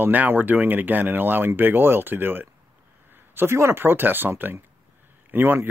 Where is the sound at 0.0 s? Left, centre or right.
Right.